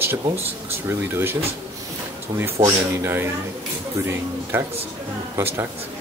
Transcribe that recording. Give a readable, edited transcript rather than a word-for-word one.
Vegetables looks really delicious. It's only $4.99 including tax, plus tax.